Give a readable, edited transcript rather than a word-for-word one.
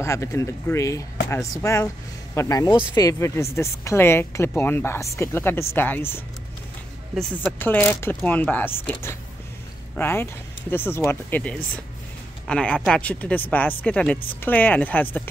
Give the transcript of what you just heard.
Have it in the gray as well. But my most favorite is this clear clip-on basket. Look at this, guys. This is a clear clip-on basket, right? This is what it is. And I attach it to this basket, and it's clear, and it has the